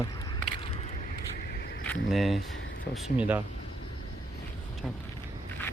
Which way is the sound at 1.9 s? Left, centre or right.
Centre.